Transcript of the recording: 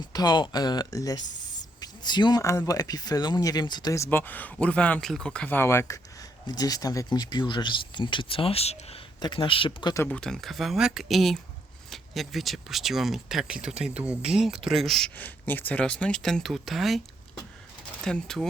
To lespicium albo epiphyllum, nie wiem co to jest, bo urwałam tylko kawałek gdzieś tam w jakimś biurze czy coś. Tak na szybko to był ten kawałek i jak wiecie, puściło mi taki tutaj długi, który już nie chce rosnąć. Ten tutaj, ten tu.